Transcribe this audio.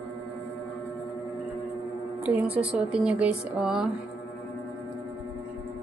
Ito yung susuotin niya, guys, oh.